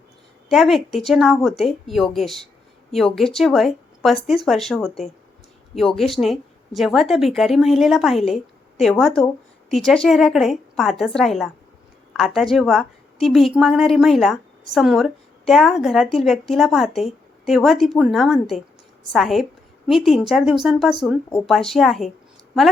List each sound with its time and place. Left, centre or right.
0.5 s a woman's voice: centre